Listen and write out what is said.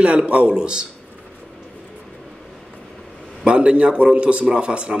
ይላል ጳውሎስ በአንደኛ ቆሮንቶስ ምዕራፍ 15።